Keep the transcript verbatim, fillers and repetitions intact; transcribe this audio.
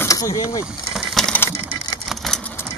Muy bien, güey.